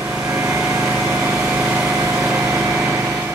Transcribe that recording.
(no speech)